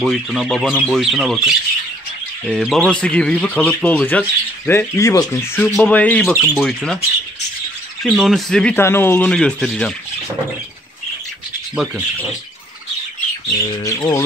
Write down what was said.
Boyutuna, babanın boyutuna bakın. Babası gibi kalıplı olacak ve iyi bakın. Şu babaya iyi bakın boyutuna. Şimdi onu size bir tane oğlunu göstereceğim. Bakın. Oğlu.